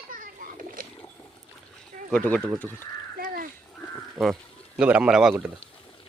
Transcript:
கொட்டு கொட்டு கொட்டு கொட்டு. ஆ, இங்கே பாரு, அம்மா ரவா கொட்டுது.